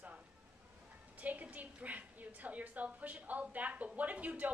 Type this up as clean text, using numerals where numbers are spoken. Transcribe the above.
On. Take a deep breath, you tell yourself, push it all back, but what if you don't?